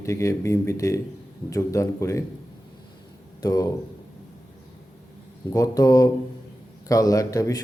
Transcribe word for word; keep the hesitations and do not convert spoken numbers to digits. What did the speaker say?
থেকে বিএনপিতে যোগদান করে। তো গতকাল একটা বিষয়।